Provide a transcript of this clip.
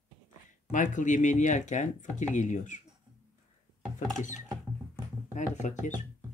Michael yemeğini yerken fakir geliyor. Fakir. Nerede fakir?